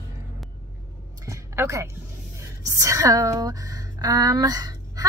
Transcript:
Okay, so,